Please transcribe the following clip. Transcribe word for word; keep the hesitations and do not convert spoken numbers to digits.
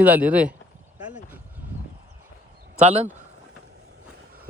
झाली रे. चालन.